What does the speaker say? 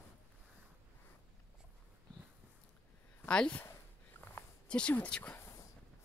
Альф, держи удочку.